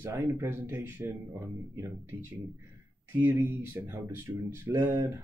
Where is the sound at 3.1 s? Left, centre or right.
Right.